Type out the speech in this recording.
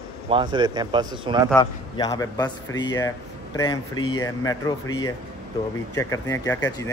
वहाँ से लेते हैं बस। सुना था यहाँ पे बस फ्री है, ट्रेन फ्री है, मेट्रो फ्री है। तो अभी चेक करते हैं क्या क्या चीज़ें।